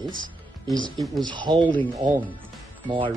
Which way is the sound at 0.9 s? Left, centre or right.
Centre.